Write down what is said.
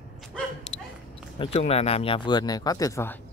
Nói chung là làm nhà vườn này quá tuyệt vời.